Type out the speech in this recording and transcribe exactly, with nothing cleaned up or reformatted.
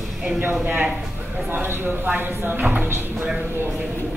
And know that as long as you apply yourself, you can achieve whatever goals that you